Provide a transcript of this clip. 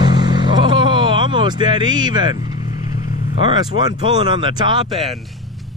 Oh, almost dead even. RS1 pulling on the top end.